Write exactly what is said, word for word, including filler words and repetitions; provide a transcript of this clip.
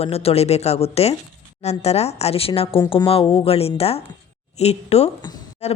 ತೊಳಿಬೇಕಾಗುತ್ತೆ. ನಂತರ ಅರಿಶಿಣ ಕುಂಕುಮ ಹೂಗಳಿಂದ ಇಟ್ಟು.